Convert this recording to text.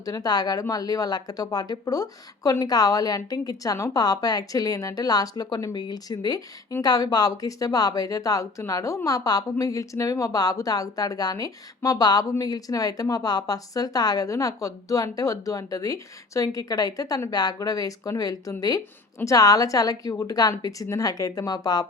పొద్దున తాగాడు. మళ్ళీ వాళ్ళ అక్కతో పాటు ఇప్పుడు కొన్ని కావాలి అంటే ఇంక ఇచ్చాను. పాప యాక్చువల్లీ ఏందంటే లాస్ట్లో కొన్ని మిగిల్చింది. ఇంకా అవి బాబుకిస్తే బాబు అయితే తాగుతున్నాడు. మా పాప మిగిల్చినవి మా బాబు తాగుతాడు గానీ, మా బాబు మిగిల్చినవైతే మా పాప అస్సలు తాగదు. నాకొద్దు అంటే వద్దు అంటది. సో, ఇంక ఇక్కడైతే తను బ్యాగ్ కూడా వేసుకొని వెళ్తుంది. చాలా చాలా క్యూట్గా అనిపించింది నాకైతే మా పాప.